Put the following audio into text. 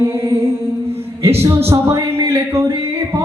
এসো সবাই মিলে করি।